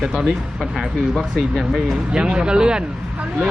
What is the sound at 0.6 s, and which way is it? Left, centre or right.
Speech, centre.